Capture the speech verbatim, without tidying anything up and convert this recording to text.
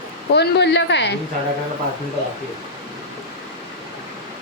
कोण बोललं काय? अजून साडे अकराला पाच मिनिटं बाकी आहेत.